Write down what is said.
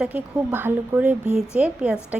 খুব ভালো করে ভেজে পেঁয়াজটা।